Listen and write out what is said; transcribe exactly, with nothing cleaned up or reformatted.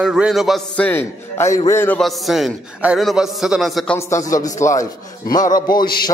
Reign over sin. I reign over sin. I reign over Satan and circumstances of this life.